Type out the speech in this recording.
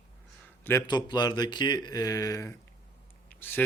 Laptoplardaki ses.